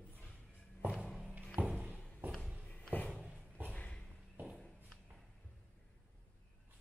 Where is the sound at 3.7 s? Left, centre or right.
Left.